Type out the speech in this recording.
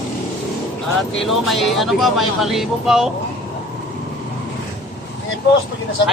At kilo, may ano pa, may balahibo pa oh. Eh, post pa.